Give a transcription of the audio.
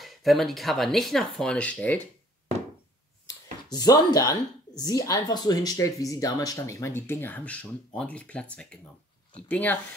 Wenn man die Cover nicht nach vorne stellt, sondern sie einfach so hinstellt, wie sie damals standen. Ich meine, die Dinger haben schon ordentlich Platz weggenommen. Die Dinger.